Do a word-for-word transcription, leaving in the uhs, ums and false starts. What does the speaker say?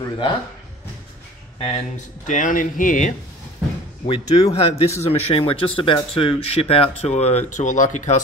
Through that. And down in here, we do have, this is a machine we're just about to ship out to a, to a lucky customer.